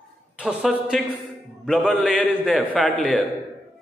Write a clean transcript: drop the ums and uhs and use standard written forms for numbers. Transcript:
So such thick blubber layer is there, fat layer.